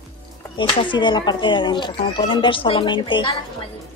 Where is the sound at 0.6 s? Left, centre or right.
Centre.